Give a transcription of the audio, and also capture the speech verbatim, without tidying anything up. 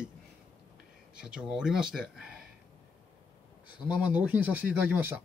社長がおりまして、そのまま納品させていただきました。